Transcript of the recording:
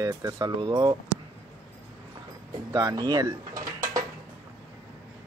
Te saludó Daniel.